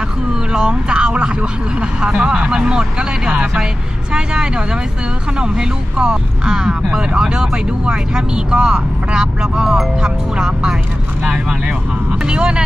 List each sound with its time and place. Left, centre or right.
0.5 s speech: centre